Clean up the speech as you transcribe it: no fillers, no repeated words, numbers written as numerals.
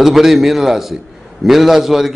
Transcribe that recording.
తదుపరి మీనరాశి. మీనరాశి వారికి.